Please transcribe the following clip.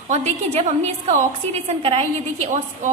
और देखिए जब हमने इसका ऑक्सीडेशन कराया, ये देखिए।